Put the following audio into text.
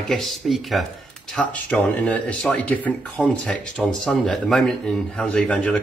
Guest speaker touched on in a slightly different context on Sunday. At the moment in Hounslow Evangelical